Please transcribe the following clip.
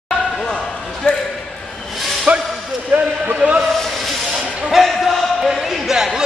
Vamos lá. Straight. First position. Hook 'em up. Hands up and lean back.